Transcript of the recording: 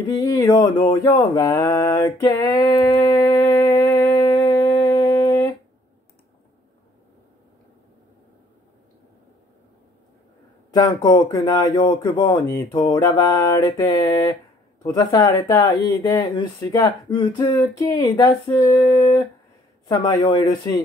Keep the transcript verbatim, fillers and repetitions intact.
色の夜明け。残酷な欲望にとらわれて、閉ざされた遺伝子がうずき出す。さまよえる。